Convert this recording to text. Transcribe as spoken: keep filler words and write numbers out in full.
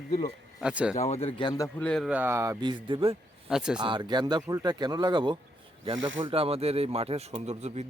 দিল আচ্ছা যে আমাদের গেন্দা ফুলের আহ, বীজ দেবে। আচ্ছা আচ্ছা। আর গেন্দা ফুলটা কেন লাগাবো? গেন্দা ফুলটা আমাদের এই মাঠের সৌন্দর্য বৃদ্ধি।